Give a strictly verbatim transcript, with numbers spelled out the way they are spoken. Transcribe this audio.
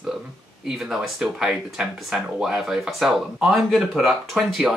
them, even though I still pay the ten percent or whatever if I sell them. I'm gonna put up twenty